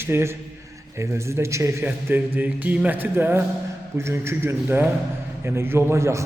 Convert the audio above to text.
Ev özü də keyfiyyətli evdir. Qiyməti də bugünkü gündə, yəni yola yaxın.